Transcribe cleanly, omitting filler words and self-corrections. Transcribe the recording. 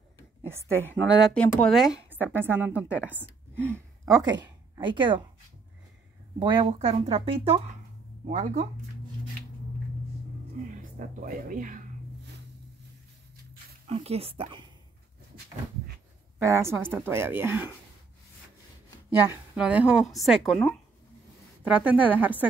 No le da tiempo de estar pensando en tonteras. Ok, ahí quedó. Voy a buscar un trapito o algo. Esta toalla vieja. Aquí está. Pedazo de esta toalla vieja. Ya, lo dejo seco, ¿no? Traten de dejar seco.